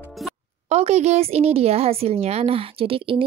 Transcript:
Oke guys, ini dia hasilnya. Nah, jadi ini